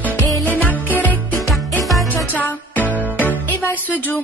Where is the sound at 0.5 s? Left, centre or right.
Left.